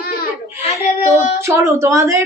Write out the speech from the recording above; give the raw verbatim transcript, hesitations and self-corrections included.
তো চলো তোমাদের।